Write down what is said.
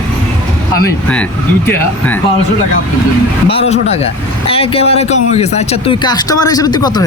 আমি হ্যাঁ। দুইটা 1200 টাকা আপনার জন্য। 1200 টাকা একেবারে কম হয়ে গেছে। আচ্ছা, তুই কাস্টমার হিসেবে তুই কত?